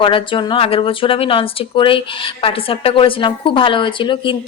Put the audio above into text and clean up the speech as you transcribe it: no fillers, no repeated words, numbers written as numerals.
করার জন্য। আগের বছর আমি ননস্টিক করেই পাটিসাপটা করেছিলাম, খুব ভালো হয়েছিল। কিন্তু